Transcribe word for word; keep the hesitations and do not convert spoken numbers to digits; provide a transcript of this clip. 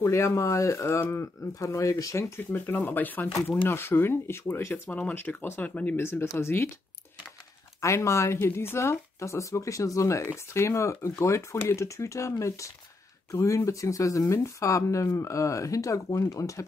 Regulär mal ähm, ein paar neue Geschenktüten mitgenommen, aber ich fand die wunderschön. Ich hole euch jetzt mal noch mal ein Stück raus, damit man die ein bisschen besser sieht. Einmal hier diese. Das ist wirklich so eine extreme goldfolierte Tüte mit grün beziehungsweise mintfarbenem äh, Hintergrund und